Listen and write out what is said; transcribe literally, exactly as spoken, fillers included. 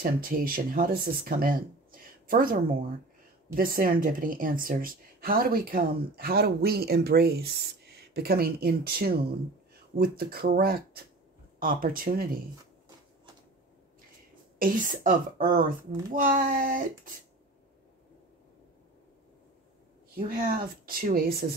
Temptation. How does this come in? Furthermore, this serendipity answers, how do we come, how do we embrace becoming in tune with the correct opportunity? Ace of Earth. What? You have two aces.